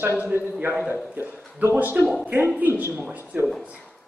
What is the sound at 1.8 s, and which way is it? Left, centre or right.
Speech, right.